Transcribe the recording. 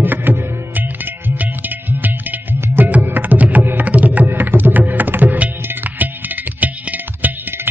(no speech)